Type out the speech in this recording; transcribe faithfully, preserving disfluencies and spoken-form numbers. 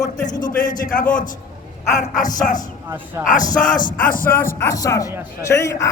করতে শুধু পেয়েছে কাগজ আর আশ্বাস, আশ্বাস, আশ্বাস, আশ্বাস। সেই।